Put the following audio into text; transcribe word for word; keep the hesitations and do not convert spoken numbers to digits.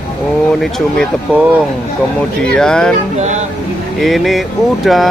Oh, ini cumi tepung. Kemudian ini udang.